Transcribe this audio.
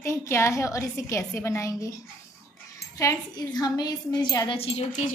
क्या है और इसे कैसे बनाएंगे। फ्रेंड्स, हमें इसमें ज़्यादा चीज़ों की।